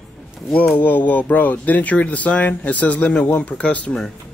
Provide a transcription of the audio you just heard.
Whoa, whoa, whoa, bro. Didn't you read the sign? It says limit one per customer.